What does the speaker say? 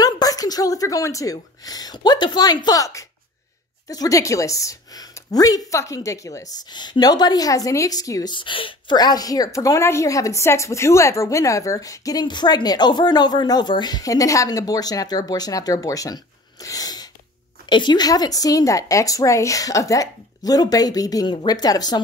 On birth control if you're going to. What the flying fuck? That's ridiculous. Re-fucking ridiculous. Nobody has any excuse for going out here having sex with whoever, whenever, getting pregnant over and over and over, and then having abortion after abortion after abortion. If you haven't seen that x-ray of that little baby being ripped out of someone's